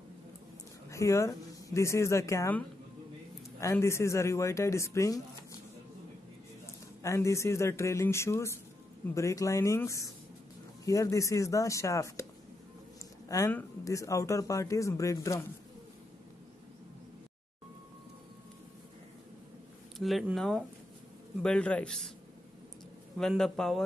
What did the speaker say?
Here this is the cam and this is the riveted spring and this is the trailing shoes, brake linings. Here this is the shaft and this outer part is brake drum. Let now belt drives. When the power